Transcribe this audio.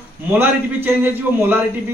ମୋଲାରିଟି ବି change ହେଇଯିବ, ମୋଲାରିଟି ବି।